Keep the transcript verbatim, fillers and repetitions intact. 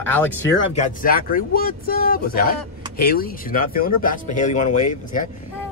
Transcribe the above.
Alex here. I've got Zachary. What's up? What's up? Haley, she's not feeling her best, but Haley, you wanna wave and say hi?